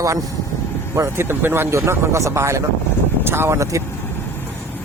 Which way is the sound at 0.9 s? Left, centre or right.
Right.